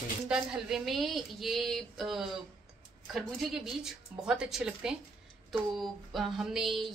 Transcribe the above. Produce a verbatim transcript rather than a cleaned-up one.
मूंग दाल हलवे में ये खरबूजे के बीज बहुत अच्छे लगते हैं, तो हमने।